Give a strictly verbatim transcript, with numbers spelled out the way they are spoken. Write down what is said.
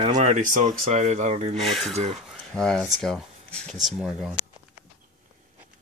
I'm already so excited, I don't even know what to do. All right, let's go. Get some more going.